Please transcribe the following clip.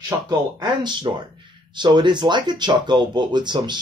Chuckle and snort. So it is like a chuckle, but with some